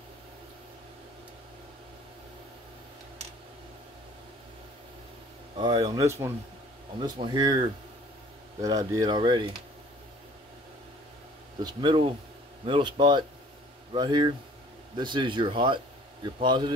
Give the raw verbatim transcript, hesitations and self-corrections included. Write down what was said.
All right, on this one, on this one here that I did already, this middle, middle spot right here, this is your hot, your positive.